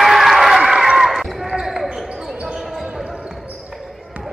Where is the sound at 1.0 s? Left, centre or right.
Centre.